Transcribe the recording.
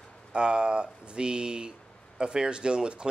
The affairs dealing with